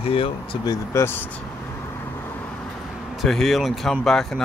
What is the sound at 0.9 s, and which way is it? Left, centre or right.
Speech, left.